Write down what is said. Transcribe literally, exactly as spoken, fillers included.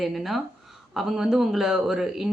என்னென்னா, அவங்க வந்து உங்களை ஒரு.